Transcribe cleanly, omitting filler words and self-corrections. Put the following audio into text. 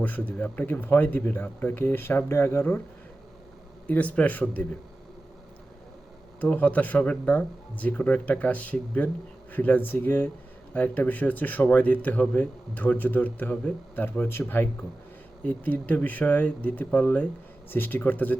দিবে, আপনাকে ভয় দিবে না, আপনাকে সামনে আগানোর ইন্সপিরেশন দিবে। তো হতাশ হবেন না, যে কোনো একটা কাজ শিখবেন। ফ্রিল্যান্সিংয়ে আরেকটা বিষয় হচ্ছে সময় দিতে হবে, ধৈর্য ধরতে হবে, তারপর হচ্ছে ভাগ্য। এই তিনটে বিষয় দিতে পারলে সৃষ্টিকর্তা যদি